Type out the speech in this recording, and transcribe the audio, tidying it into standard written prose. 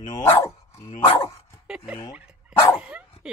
No, no, no.